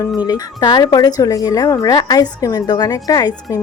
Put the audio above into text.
মিলে। তারপরে চলে গেলাম আমরা আইসক্রিমের দোকানে একটা আইসক্রিম।